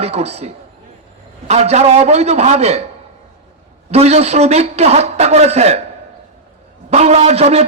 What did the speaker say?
করছি। আর যারা অবৈধভাবে দুইজন শ্রমিককে হত্যা করেছে, বাংলার জমি।